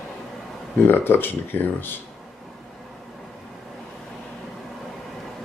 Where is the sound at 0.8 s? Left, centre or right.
Left.